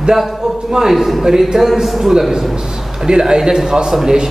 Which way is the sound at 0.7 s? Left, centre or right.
Centre.